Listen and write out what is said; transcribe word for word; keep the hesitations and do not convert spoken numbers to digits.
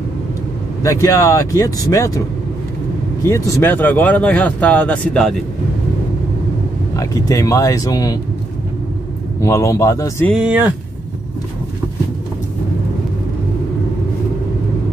Daqui a quinhentos metros, quinhentos metros agora nós já está na cidade. Aqui tem mais um, uma lombadazinha.